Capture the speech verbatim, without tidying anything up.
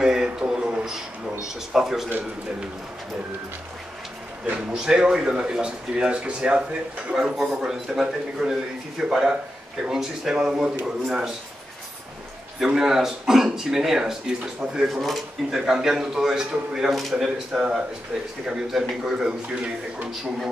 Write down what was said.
Todos los, los espacios del, del, del, del museo y de, la, y las actividades que se hace, jugar un poco con el tema térmico en el edificio para que con un sistema domótico de unas, de unas chimeneas y este espacio de color, intercambiando todo esto, pudiéramos tener esta, este, este cambio térmico y reducir el, el consumo.